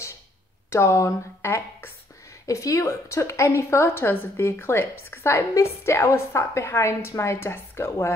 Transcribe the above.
HDawnX, if you took any photos of the eclipse, because I missed it. I was sat behind my desk at work.